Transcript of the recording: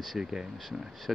Games.